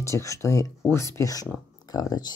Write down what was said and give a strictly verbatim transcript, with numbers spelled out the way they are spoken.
Nečeg što je uspješno, kao da će